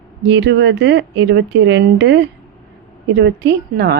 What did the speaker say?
20, 22, 24.